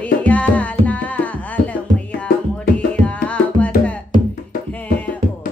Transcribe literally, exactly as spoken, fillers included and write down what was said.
लाल मैया मोरी आवत है।